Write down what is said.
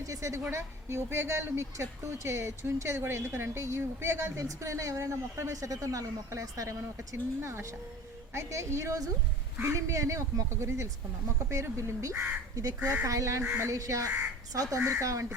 చేసేది కూడా ఈ ఉపయోగాలు మీకు చెప్తూ చూపించేది కూడా ఎందుకనంటే ఈ ఉపయోగాలు తెలుసుకునైనా ఎవరైనా మొక్కల మీద శ్రద్ధతో నాలుగు మొక్కలు వేస్తారేమో ఒక చిన్న ఆశ. అయితే ఈరోజు బిలింబి అనే ఒక మొక్క గురించి తెలుసుకుందాం. మొక్క పేరు బిలింబి. ఇది ఎక్కువ Thailand, Malaysia, south America వంటి